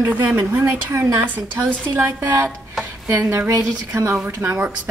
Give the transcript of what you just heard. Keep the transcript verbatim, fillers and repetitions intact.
Under them, and when they turn nice and toasty like that, then they're ready to come over to my workspace.